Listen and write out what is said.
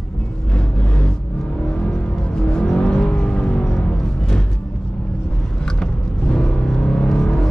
(no speech)